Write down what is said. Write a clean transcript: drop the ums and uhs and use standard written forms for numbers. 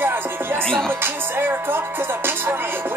Yes, I'm against Erica, cause that bitch.